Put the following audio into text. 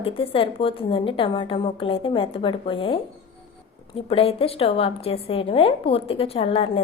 మగ్గితే సరిపోతుందండి. టమాటా ముక్కలు అయితే మెత్తబడిపోయాయి. ఇప్పుడైతే స్టవ్ ఆఫ్ చేసేయడమే. పూర్తిగా చల్లారని.